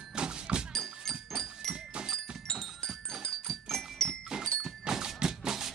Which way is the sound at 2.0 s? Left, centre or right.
Centre.